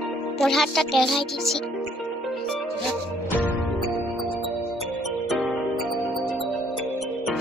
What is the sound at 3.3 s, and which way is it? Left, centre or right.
Music, right.